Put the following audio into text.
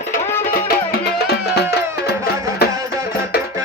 उडून गेली. माझ्या काळजाचा तुकडा.